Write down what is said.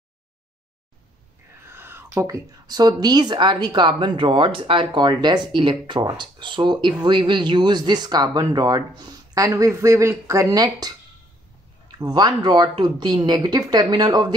Okay, so these are the carbon rods are called as electrodes. So if we will use this carbon rod and if we will connect one rod to the negative terminal of the